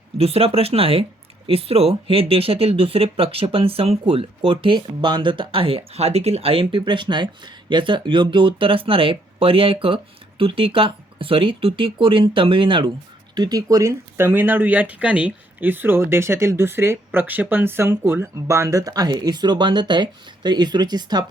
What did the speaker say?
दुसरा प्रश्न आहे, इस्रो हे देशातील दुसरे प्रक्षेपण संकुल कोठे बांधत आहे? हा देखील IMP प्रश्न आहे. याचं योग्य उत्तर असणार आहे पर्याय क, तुतिकोरिन तमिळनाडू. तुतिकोरिन तमिळनाडू या ठिकाणी इस्रो देशातील दुसरे प्रक्षेपण संकुल बांधत आहे. इस्रो बांधत आहे. तर इस्रोची स्थापना.